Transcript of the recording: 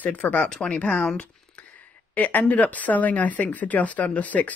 For about £20. It ended up selling, I think, for just under 6.